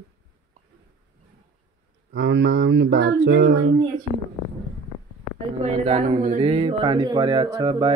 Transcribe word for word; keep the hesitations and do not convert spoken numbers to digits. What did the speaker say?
आउनुमा आउनु भएको छ। जानु हुने रे, पानी परेको छ। बाई।